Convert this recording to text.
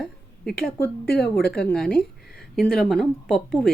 ఇట్లా కొద్దిగా ఉడకంగానే ఇందులో మనం పప్పు.